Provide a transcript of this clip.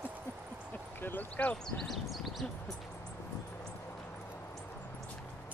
Okay, let's go.